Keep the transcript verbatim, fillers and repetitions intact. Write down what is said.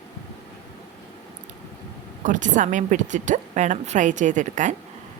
കുറച്ച് സമയം പിടിച്ചിട്ട് വേണം ഫ്രൈ ചെയ്തെടുക്കാൻ.